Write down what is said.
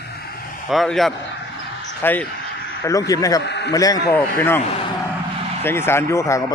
ขออนุญาต ไปลงคลิปนะครับมาแรงพอพี่น้อง เสียงอีสานอยู่ข้างอบ